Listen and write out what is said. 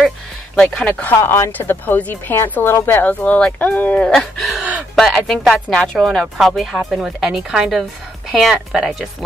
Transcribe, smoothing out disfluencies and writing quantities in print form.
Like kind of caught on to the Posey pants a little bit. I was a little like, but I think that's natural and it'll probably happen with any kind of pant, but I just